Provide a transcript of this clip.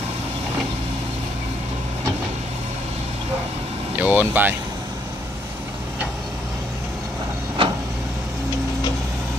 โยนไป